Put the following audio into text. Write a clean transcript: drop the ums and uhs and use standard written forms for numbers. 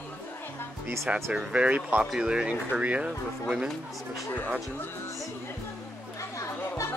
These hats are very popular in Korea with women, especially ajummas.